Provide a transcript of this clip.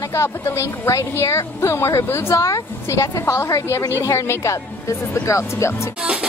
I'll put the link right here, boom, where her boobs are, so you guys can follow her if you ever need hair and makeup. This is the girl to go to.